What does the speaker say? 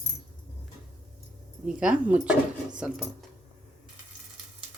ಈಗ ಮುಚ್ಚು ಸ್ವಲ್ಪ ಹೊತ್ತು.